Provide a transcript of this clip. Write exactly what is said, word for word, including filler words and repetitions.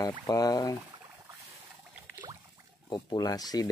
Populasi.